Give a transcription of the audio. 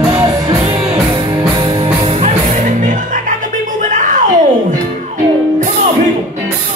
The street. I really been feeling like I could be moving on. Come on, people.